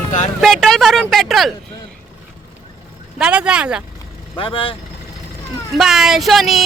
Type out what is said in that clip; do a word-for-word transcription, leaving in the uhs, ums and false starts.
Petrol भरून, petrol. दादा, जा जा. Bye bye. Bye Shoni.